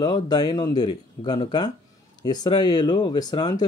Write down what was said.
దయనొందిరి గనుక ఇశ్రాయేలు విశ్రాంతి.